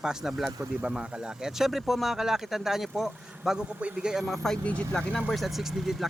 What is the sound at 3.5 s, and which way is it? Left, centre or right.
Speech, right.